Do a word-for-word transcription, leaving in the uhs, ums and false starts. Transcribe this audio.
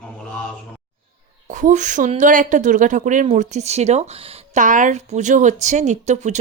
খুব সুন্দর একটা দুর্গা ঠাকুরের মূর্তি ছিল, তার পুজো হচ্ছে, নিত্য পুজো।